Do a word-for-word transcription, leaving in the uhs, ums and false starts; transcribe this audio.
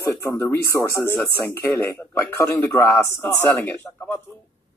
From the resources at Senkele by cutting the grass and selling it.